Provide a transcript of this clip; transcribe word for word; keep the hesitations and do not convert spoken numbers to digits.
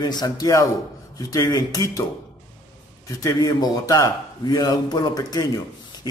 En Santiago, si usted vive en Quito, si usted vive en Bogotá, vive en algún pueblo pequeño.